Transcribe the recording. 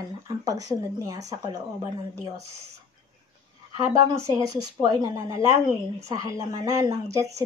Ang pagsunod niya sa kalooban ng Diyos. Habang si Jesus po ay nananalangin sa halamanan ng Gethsemane,